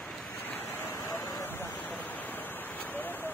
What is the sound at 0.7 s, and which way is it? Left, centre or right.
Vehicle, left.